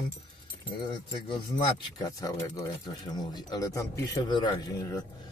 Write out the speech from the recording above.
tego znaczka całego, jak to się mówi, ale tam pisze wyraźnie, że